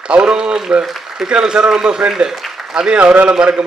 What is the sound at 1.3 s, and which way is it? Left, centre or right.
Speech, right.